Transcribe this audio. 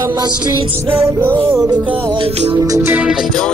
My streets no blow because I don't.